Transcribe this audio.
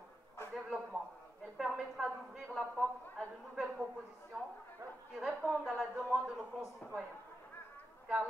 De développement. Elle permettra d'ouvrir la porte à de nouvelles propositions qui répondent à la demande de nos concitoyens. Car